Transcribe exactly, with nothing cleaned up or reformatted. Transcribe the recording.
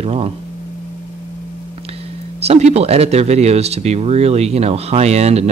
Wrong. Some people edit their videos to be really, you know, high-end and